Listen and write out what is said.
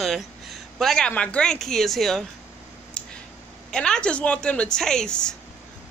But I got my grandkids here, and I just want them to taste.